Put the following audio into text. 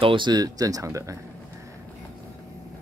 都是正常的。